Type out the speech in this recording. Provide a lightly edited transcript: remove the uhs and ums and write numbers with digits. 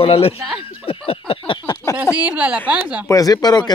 La leche. Pero sí infla la panza. Pues sí, pero que